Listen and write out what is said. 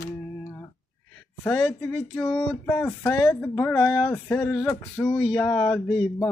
سیت وچوں تاں سیت بݨایا، سر رکھسوں یار دی۔